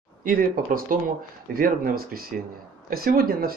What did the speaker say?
Или, по-простому, Вербное воскресенье. А сегодня на